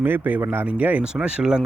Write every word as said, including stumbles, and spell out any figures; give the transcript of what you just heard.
பே பண்ணாதீங்க. என்ன சொன்னால் ஸ்ரீலங்கா.